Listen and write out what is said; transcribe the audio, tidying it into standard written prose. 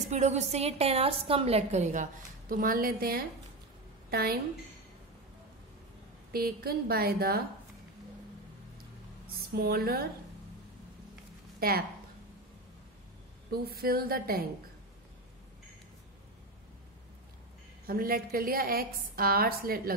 Speed होगी उससे ये 10 आवर्स कम लेट करेगा। तो मान लेते हैं time taken by the smaller tap to fill the tank, हमने लेट कर लिया x hours.